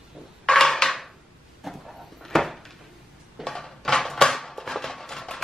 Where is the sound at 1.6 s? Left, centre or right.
Centre.